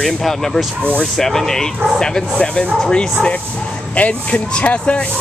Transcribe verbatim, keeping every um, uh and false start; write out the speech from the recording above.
Impound numbers four seven eight, seven seven three six. And Contessa.